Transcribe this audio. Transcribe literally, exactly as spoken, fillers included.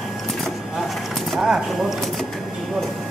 Ah,